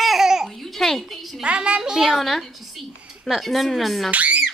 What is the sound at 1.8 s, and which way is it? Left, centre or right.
Speech, centre.